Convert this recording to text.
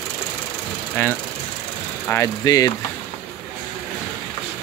And I did.